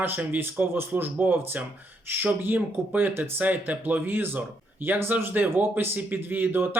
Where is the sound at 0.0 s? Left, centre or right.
Right.